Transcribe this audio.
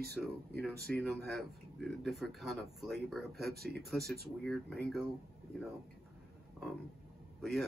So, you know, seeing them have a different kind of flavor of Pepsi, plus it's weird mango, you know. But yeah.